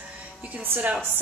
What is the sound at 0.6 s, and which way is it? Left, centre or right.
Speech, right.